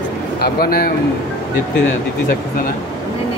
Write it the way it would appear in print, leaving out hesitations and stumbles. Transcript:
आपका नाम दीप्ति, दीप्ति सक्सेना। नहीं।